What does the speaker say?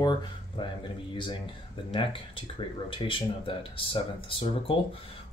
But I am going to be using the neck to create rotation of that seventh cervical.